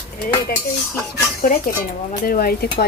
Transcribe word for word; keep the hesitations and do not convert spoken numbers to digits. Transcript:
এটাকে piece piece করে কেটে নেবো। আমাদের বাড়িতে।